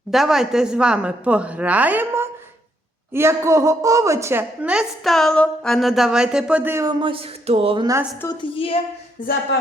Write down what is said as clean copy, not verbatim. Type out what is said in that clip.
Давайте з вами пограємо, якого овоча не стало. Ану, давайте подивимось, хто в нас тут є.